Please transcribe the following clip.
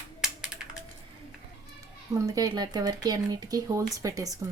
ముందుగా ఇలా కవర్కి అన్నిటికీ హోల్స్ పెట్టేసుకుందాం.